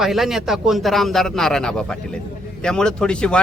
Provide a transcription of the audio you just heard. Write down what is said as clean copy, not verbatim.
पहिला नेता कोण तर आमदार नारायण आबा पाटील आहेत. त्यामुळे थोडीशी वाट.